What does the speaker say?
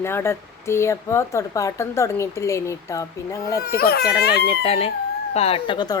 പിന്നെ അവിടെ എത്തിയപ്പോൾ പാട്ടൊന്നും തുടങ്ങിയിട്ടില്ല ഇനി കേട്ടോ. പിന്നെ ഞങ്ങൾ എത്തി കുറച്ച് നേരം കഴിഞ്ഞിട്ടാണ് പാട്ടൊക്കെ.